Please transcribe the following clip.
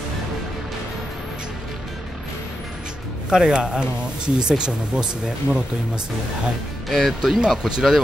彼がCG セクションのボスでムロと言います。はい。今こちらで。